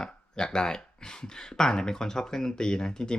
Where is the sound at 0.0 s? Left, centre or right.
Left.